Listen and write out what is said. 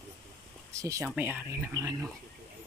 Kasi siya may-ari ng ano.